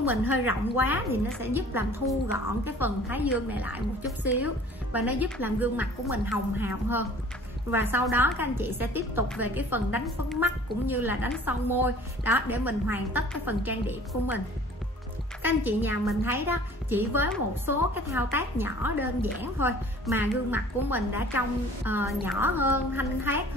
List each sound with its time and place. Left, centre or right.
0.1 s a woman's voice: left
0.7 s a woman's voice: centre
15.4 s a woman's voice: centre